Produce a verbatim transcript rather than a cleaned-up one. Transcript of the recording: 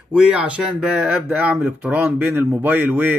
وعشان بقى ابدا اعمل اقتران بين الموبايل.